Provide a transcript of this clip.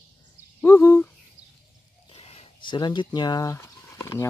Wuhu. Selanjutnya ini.